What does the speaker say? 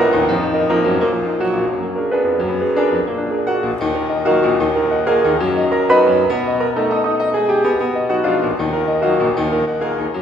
(no speech)